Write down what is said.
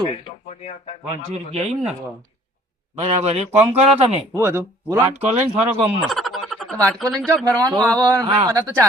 500 રૂપિયા એમ ને? બરાબર. એક કામ કરો તમે. શું હતું, બોલો. વાટકો લઈને ફરો ગામમાં. વાટકો લઈને ચો ફરવાનું આવે? હા. મને તો.